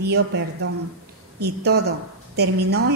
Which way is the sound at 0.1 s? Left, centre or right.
Right.